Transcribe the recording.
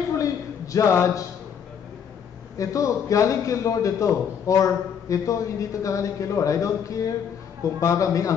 Carefully judge, ito, galing kay Lord ito, or ito, hindi ito galing kay Lord. I don't care kung para may